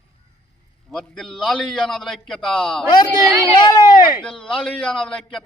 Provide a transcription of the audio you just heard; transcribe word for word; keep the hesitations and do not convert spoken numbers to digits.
వర్ధిల్లాలి యానాదుల ఐక్యత, వర్ధిల్లాలి! వర్ధిల్లాలి యానాదుల ఐక్యత.